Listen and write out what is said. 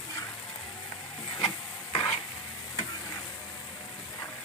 (no speech)